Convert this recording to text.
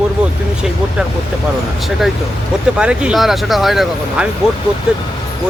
করবো, তুমি সেই বোর্ডটা আর করতে পারো না। সেটাই তো। করতে পারে কি? না না, সেটা হয় না কখনো। আমি বোর্ড করতে।